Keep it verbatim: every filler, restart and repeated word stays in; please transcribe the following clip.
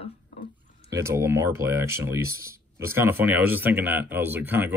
It's a Lamar play action, at least. That's kind of funny. I was just thinking that. I was like, kind of going.